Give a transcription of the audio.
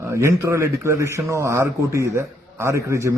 8ರಲ್ಲಿ declaration 6 ಕೋಟಿ ಇದೆ, 6 ಎಕರೆ ಜಮೀನು.